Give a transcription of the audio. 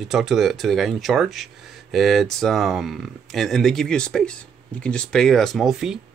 You talk to the guy in charge. It's and they give you a space. You can just pay a small fee.